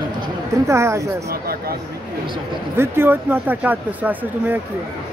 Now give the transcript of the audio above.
R$ 30 essa. 28 no atacado, pessoal, essas do meio aqui, ó.